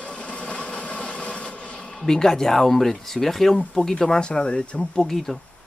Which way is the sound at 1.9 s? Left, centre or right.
Centre.